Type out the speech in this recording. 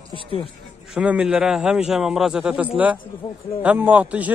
74. Shu nomerlarga hamisha murojaat etasizlar. Telefon qilaver. Hamma vaqtda.